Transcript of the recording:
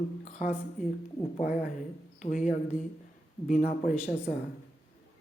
खास एक उपाय आहे, तोही अगदी बिना पैशाचा.